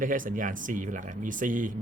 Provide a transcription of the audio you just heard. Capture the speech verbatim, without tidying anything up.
ได้ใช้สัญญาณ C เป็นหลักนะมี C.